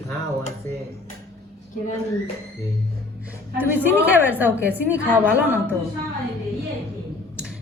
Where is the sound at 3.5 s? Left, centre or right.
Centre.